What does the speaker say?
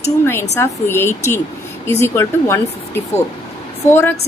2 nines are 18 is equal to 154. 4x.